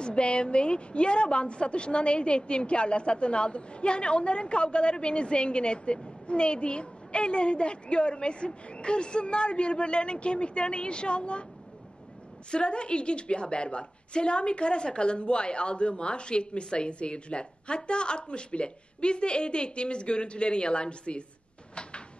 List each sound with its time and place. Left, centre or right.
0.0 s a woman's voice: left
12.4 s a woman's voice: left